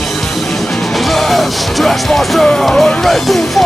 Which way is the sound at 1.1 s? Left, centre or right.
Centre.